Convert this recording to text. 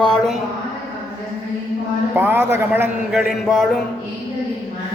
பாதகமலங்களின்பாலும்.